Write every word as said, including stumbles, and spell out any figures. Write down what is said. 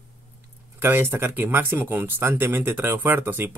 Cabe destacar que Máximo constantemente trae ofertas y